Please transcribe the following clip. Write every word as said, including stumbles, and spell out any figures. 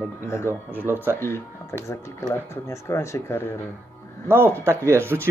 innego żużlowca i... A tak za kilka lat to nie skończy kariery. No tak wiesz, rzuciłem.